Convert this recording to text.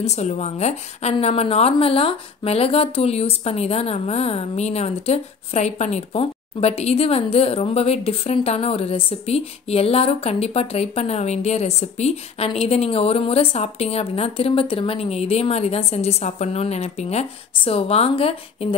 சொல்லுவாங்க. அண்ட் நம்ம நார்மலாக மிளகாத்தூள் யூஸ் பண்ணி தான் நம்ம மீனை வந்துட்டு ஃப்ரை பண்ணியிருப்போம். பட் இது வந்து ரொம்பவே டிஃப்ரெண்ட்டான ஒரு ரெசிபி. எல்லாரும் கண்டிப்பாக ட்ரை பண்ண வேண்டிய ரெசிபி. அண்ட் இதை நீங்கள் ஒரு முறை சாப்பிட்டீங்க அப்படின்னா திரும்ப திரும்ப நீங்கள் இதே மாதிரி தான் செஞ்சு சாப்பிட்ணுன்னு நினைப்பீங்க. ஸோ வாங்க இந்த